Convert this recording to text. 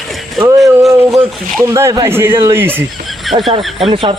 ওই ও কম দামে পাইছি, এই জন্য লইছি। এই স্যার, এমনি স্যার।